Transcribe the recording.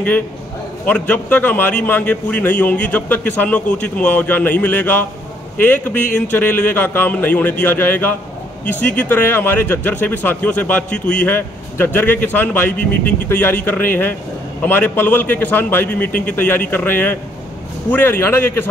और जब तक हमारी मांगे पूरी नहीं होंगी, जब तक किसानों को उचित मुआवजा नहीं मिलेगा, एक भी इंच रेलवे का काम नहीं होने दिया जाएगा। इसी की तरह हमारे झज्जर से भी साथियों से बातचीत हुई है। झज्जर के किसान भाई भी मीटिंग की तैयारी कर रहे हैं, हमारे पलवल के किसान भाई भी मीटिंग की तैयारी कर रहे हैं, पूरे हरियाणा के किसान।